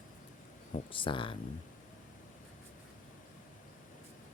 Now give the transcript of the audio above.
63